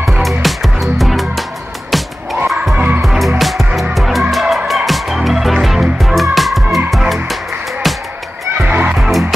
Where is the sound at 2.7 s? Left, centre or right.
Right.